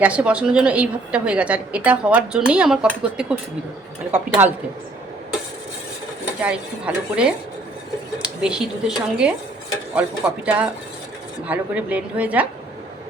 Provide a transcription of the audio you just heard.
গ্যাসে বসানোর জন্য এই ভাবটা হয়ে গেছে। আর এটা হওয়ার জন্যই আমার কফি করতে খুব সুবিধা, মানে কফি ঢালতে। এটা আর একটু ভালো করে বেশি দুধের সঙ্গে অল্প কফিটা ভালো করে ব্লেন্ড হয়ে যাক।